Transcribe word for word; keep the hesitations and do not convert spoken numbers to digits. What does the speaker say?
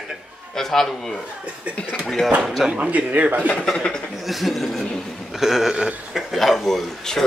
That's Hollywood. We are entertainment. I'm getting everybody. Y'all boys.